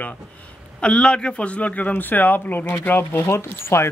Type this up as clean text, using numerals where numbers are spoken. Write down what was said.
अल्लाह के फजल करम से आप लोगों का बहुत फ़ायदा।